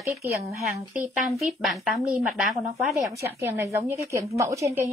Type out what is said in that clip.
Cái kiềng hàng titan VIP bản 8 ly, mặt đá của nó quá đẹp chị ạ. Kiềng này giống như cái kiềng mẫu trên kênh.